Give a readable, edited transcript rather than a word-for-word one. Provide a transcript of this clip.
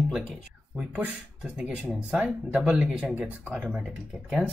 Implication. We push this negation inside, double negation gets automatically get cancelled.